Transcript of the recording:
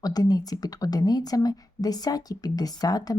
Одиниці під одиницями, десяті під десятими.